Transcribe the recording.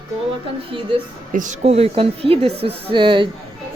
Школа Конфідес. Із школою Конфідес. Ось.